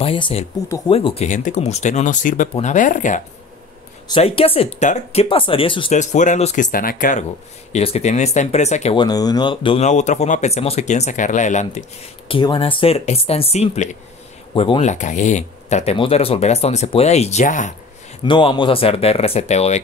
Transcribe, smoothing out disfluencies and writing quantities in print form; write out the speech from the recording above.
Váyase del puto juego, que gente como usted no nos sirve por una verga. O sea, hay que aceptar qué pasaría si ustedes fueran los que están a cargo y los que tienen esta empresa que, bueno, de una u otra forma pensemos que quieren sacarla adelante. ¿Qué van a hacer? Es tan simple. Huevón, la cagué. Tratemos de resolver hasta donde se pueda y ya. No vamos a hacer de reseteo de